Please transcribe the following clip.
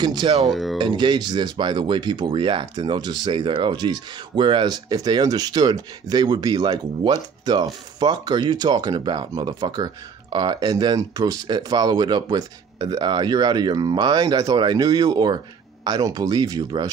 Can tell and gauge this by the way people react, and they'll just say that, oh, geez. Whereas if they understood, they would be like, what the fuck are you talking about, motherfucker? And then follow it up with, you're out of your mind, I thought I knew you, or I don't believe you, bro.